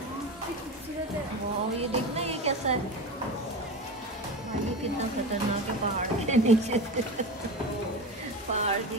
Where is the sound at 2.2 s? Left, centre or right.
Centre.